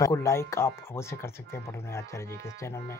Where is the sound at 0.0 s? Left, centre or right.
Centre.